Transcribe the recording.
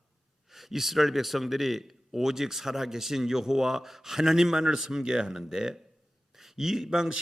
이스라엘 백성들이 오직 살아계신 여호와 하나님만을 섬겨야 하는데 이방